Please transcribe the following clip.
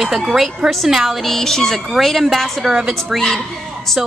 With a great personality. She's a great ambassador of its breed. So